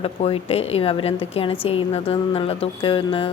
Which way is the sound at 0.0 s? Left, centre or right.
Left.